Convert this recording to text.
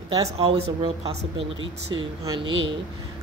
That's always a real possibility too, honey.